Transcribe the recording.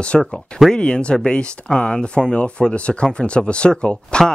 A circle. Radians are based on the formula for the circumference of a circle, pi.